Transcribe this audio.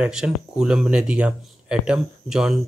Attraction coulomb ने दिया। Atom John.